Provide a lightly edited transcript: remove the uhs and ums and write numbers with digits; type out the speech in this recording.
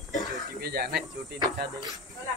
चोटी पे जाना है, चोटी दिखा दे।